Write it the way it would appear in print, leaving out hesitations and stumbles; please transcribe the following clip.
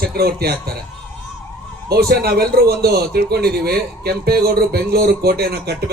ಚಕ್ರವರ್ತಿ ಆಗ್ತಾರೆ. ಬಹುಶಃ ನಾವೆಲ್ಲರೂ ಒಂದು ತಿಳ್ಕೊಂಡಿದೀವಿ, ಕೆಂಪೇಗೌಡರು ಬೆಂಗಳೂರು ಕೋಟೆಯನ್ನ ಕಟ್ಟಬೇಕು.